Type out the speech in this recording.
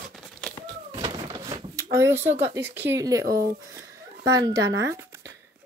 I also got this cute little bandana.